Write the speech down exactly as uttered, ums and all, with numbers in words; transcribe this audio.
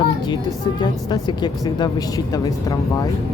Там діти сидять. Стасік, як завжди, вищить на весь трамвай.